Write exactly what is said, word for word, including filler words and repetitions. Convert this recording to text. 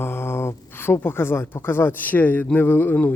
Що показати? Показати ще не, ну,